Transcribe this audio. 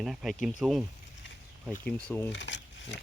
นะไผ่กิมซุง ไผ่กิมซุงเนี่ย